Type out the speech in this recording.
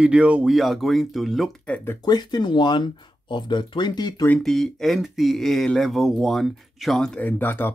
Video, we are going to look at the question 1 of the 2020 NCEA Level 1 Chance and Data.